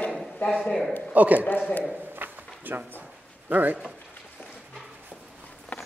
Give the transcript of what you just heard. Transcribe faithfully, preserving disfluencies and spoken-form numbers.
That's Derek. Okay. That's Derek. Johnson. All right.